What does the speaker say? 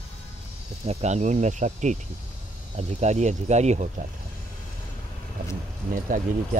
उतना कानून में सख्ती थी, अधिकारी अधिकारी होता था। अब नेतागिरी क्या।